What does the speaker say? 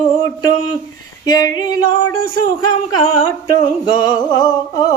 கூட்டும் எழிலோடு சுகம் காட்டும்.